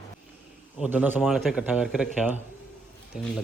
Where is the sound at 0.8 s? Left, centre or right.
Centre.